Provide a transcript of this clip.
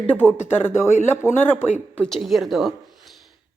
போட்டு தர்றதோ இல்லை புனரமைப்பு செய்கிறதோ.